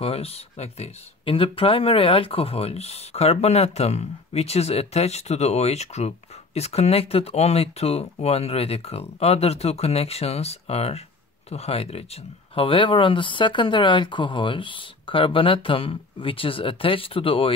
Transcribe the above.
Like this. In the primary alcohols, carbon atom, which is attached to the OH group, is connected only to one radical. Other two connections are to hydrogen. However, on the secondary alcohols, carbon atom, which is attached to the OH